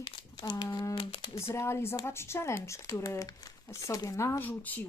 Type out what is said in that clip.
Zrealizować challenge, który sobie narzuciłam.